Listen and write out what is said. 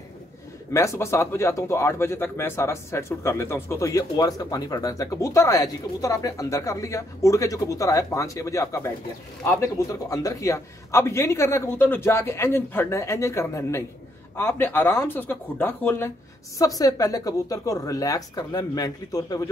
मैं सुबह 7 बजे आता हूँ तो 8 बजे तक मैं सारा सेट सूट कर लेता हूँ उसको। तो ये ORS का पानी पड़ रहा है। कबूतर आया जी, कबूतर आपने अंदर कर लिया, उड़ के जो कबूतर आया 5-6 बजे आपका बैठ गया, आपने कबूतर को अंदर किया। अब ये नहीं करना कबूतर ने जाके इंजन फड़ना है, इंजन करना है, नहीं, आपने आराम से उसका खुड्डा खोलना है। सबसे पहले कबूतर को रिलैक्स करना है मेंटली तौर पे। वो जो